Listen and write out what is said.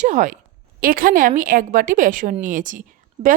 হয়। এখানে আমি এক বাটি বেসন নিয়েছি।